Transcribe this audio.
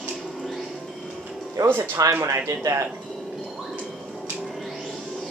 There was a time when I did that.